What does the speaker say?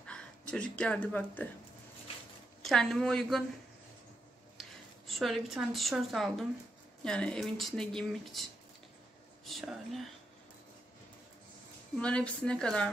Çocuk geldi baktı. Kendime uygun şöyle bir tane tişört aldım. Yani evin içinde giymek için. Şöyle. Bunların hepsi ne kadar?